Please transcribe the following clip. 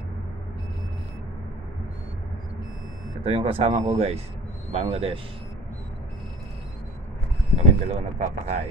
Ito yung kasama ko guys, Bangladesh. Kami dalawa nagpapakain.